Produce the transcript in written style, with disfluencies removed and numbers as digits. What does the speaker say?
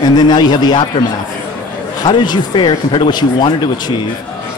And then now you have the aftermath. How did you fare compared to what you wanted to achieve?